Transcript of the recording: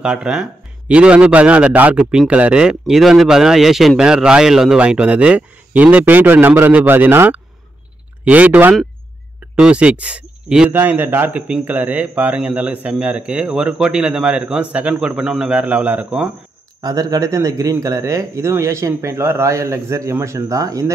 காட்டுறேன். இது வந்து பார்த்தீங்கன்னா அந்த dark pink colour. இது வந்து பார்த்தீங்கன்னா ஏஷியன் பெயிண்ட் ராயல் வந்து வாங்கிட்டு வந்தது. இந்த பெயிண்டோட நம்பர் வந்து பார்த்தீங்கன்னா 8126. இதுதான் இந்த dark pink colour. பாருங்கள், இந்த அளவுக்கு செம்மையாக இருக்குது. ஒரு கோட்டிங்கில் இந்த மாதிரி இருக்கும். செகண்ட் கோட் பண்ணால் இன்னும் வேறு லெவலாக இருக்கும். அதற்கடுத்து இந்த க்ரீன் கலரு. இதுவும் ஏஷியன் பெயிண்டில் ராயல் லக்ஸர் எமோஷன் தான். இந்த